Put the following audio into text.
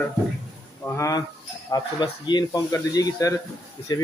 वहाँ आपसे बस ये इन्फॉर्म कर दीजिए कि सर इसे भी।